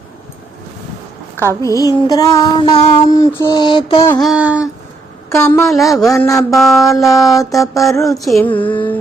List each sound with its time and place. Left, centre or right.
1.4 s child singing: centre
3.4 s mantra: centre
4.1 s speech: centre
5.3 s speech: centre
6.1 s child singing: centre
6.5 s speech: centre
7.0 s child singing: centre
8.0 s speech: centre
8.4 s child singing: centre